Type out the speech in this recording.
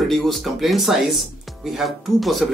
Reduce complaint size, we have two possibilities.